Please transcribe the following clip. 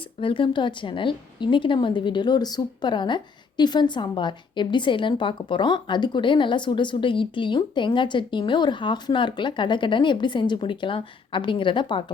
Welcome to our channel. இன்றைக்கி நம்ம இந்த வீடியோவில் ஒரு சூப்பரான டிஃபன் சாம்பார் எப்படி செய்யலான்னு பார்க்க போகிறோம். அது கூட நல்லா சுட சுட இட்லியும் தேங்காய் சட்னியுமே ஒரு ஹாஃப் அன் ஹவருக்குள்ளே கடை கடன்னு எப்படி செஞ்சு முடிக்கலாம் அப்படிங்கிறத பார்க்கலாம்.